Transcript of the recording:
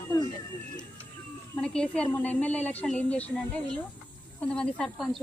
ఉంటాయి. మన కేసీఆర్ మొన్న ఎమ్మెల్యే ఎలక్షన్లు ఏం చేసిండంటే వీళ్ళు కొంతమంది సర్పంచ్.